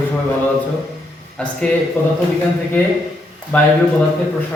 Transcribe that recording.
সবাই ভালো আছো। আজকে পদার্থবিজ্ঞান থেকে বায়বীয় পদার্থের প্রসারণ।